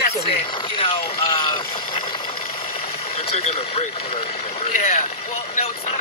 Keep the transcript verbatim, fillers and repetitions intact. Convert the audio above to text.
That's it. You know, uh, You're taking a break from everything, really. Yeah. Well, no, it's not.